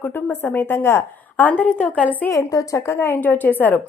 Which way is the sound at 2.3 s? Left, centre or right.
Left.